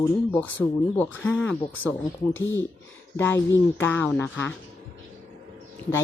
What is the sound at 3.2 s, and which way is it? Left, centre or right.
Speech, centre.